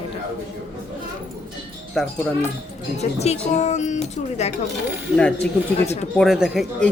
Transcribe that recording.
তারপর আমি চিকন চুড়ি দেখাবো। না, চিকন চুড়িটা একটু পরে দেখাই। এই।